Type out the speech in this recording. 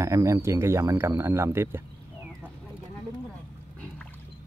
Em chuyền cây dầm anh cầm anh làm tiếp cho. Bây giờ nó đứng đây.